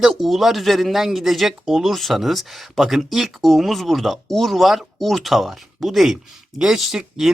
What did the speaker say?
U'lar üzerinden gidecek olursanız bakın ilk U'muz burada. Ur var, Urta var. Bu değil. Geçtik.